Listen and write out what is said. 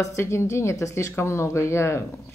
21 день это слишком много. Я